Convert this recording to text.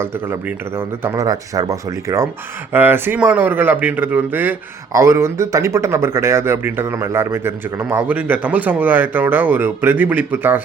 வாழ்த்துக்கள் அப்படின்றத வந்து தமிழராட்சி சார்பாக சொல்லிக்கிறோம். சீமானவர்கள் அப்படின்றது வந்து அவர் வந்து தனிப்பட்ட நபர் கிடையாது அப்படின்றத நம்ம எல்லாருமே தெரிஞ்சுக்கணும். அவர் இந்த தமிழ் சமுதாயத்தோட ஒரு பிரதிபலிப்பு தான்.